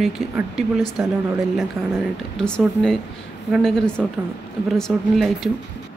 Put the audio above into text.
അടിപൊളി സ്ഥലമാണ് അവിടെ എല്ലാം കാണാനായിട്ട്. റിസോർട്ടിന് കണ്ടൊക്കെ റിസോർട്ടാണ്. അപ്പോൾ റിസോർട്ടിന് ലൈറ്റും.